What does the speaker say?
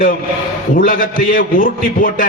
உலகத்தையே உருட்டி போட்ட.